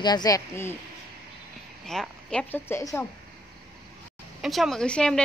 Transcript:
Gà dẹt thì đấy, ghép rất dễ trồng. Em cho mọi người xem đây.